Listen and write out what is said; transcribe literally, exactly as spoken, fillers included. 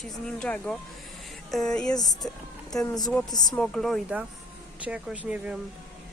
Z Ninjago. Y, Jest ten złoty smok Lloyda, czy jakoś, nie wiem.